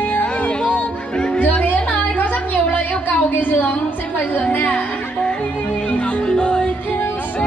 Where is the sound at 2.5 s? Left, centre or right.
Left.